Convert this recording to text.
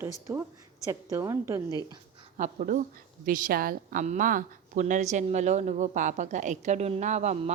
అరుస్తూ చెప్తూ ఉంటుంది. అప్పుడు విశాల్, అమ్మ పునర్జన్మలో నువ్వు పాపగా ఎక్కడున్నావమ్మా?